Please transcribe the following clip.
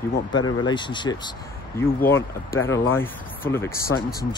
You want better relationships. You want a better life full of excitement and